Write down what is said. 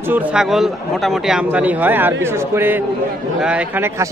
প্রচুর ছাগল মোটামুটি আমদানি হয়, আর বিশেষ করে এখানে খাসি।